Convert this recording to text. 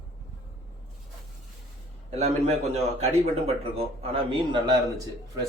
எல்லா மீனுமே கொஞ்சம் கடி மட்டும் பட்டிருக்கும். ஆனால் மீன் நல்லா இருந்துச்சு. ஃப்ரெஷ்.